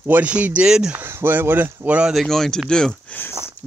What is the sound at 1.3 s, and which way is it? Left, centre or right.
Speech, right.